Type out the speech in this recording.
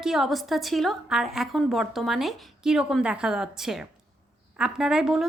কি অবস্থা ছিল আর এখন বর্তমানে কীরকম দেখা যাচ্ছে, আপনারাই বলুন।